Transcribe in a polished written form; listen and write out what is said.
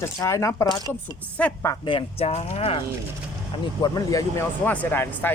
จะใช้น้ำปลาร้าต้มสุกแซ่บปากแดงจ้า นี่ อันนี้ขวดมันเหลืออยู่แมวสว่าเสียดายใส่